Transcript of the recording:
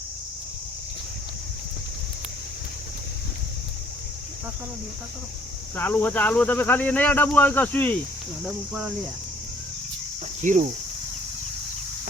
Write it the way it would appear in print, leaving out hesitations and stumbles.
ચાલુ હોય, ચાલુ હોય, તમે ખાલી નહીં અડાબુ આવે કશું. અડબ ઉપર લે. જીરું.